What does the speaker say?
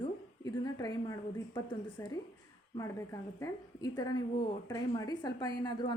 ಇದನ್ನು ಟ್ರೈ ಮಾಡ್ಬೋದು. 21 ಸಾರಿ ಮಾಡಬೇಕಾಗುತ್ತೆ. ಈ ಥರ ನೀವು ಟ್ರೈ ಮಾಡಿ. ಸ್ವಲ್ಪ ಏನಾದರೂ.